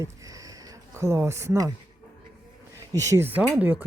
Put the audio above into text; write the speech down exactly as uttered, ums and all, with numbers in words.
Класно. І ще й ззаду.